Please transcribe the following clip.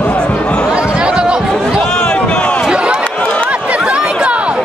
Evo ga gol! Gol! Daj ga!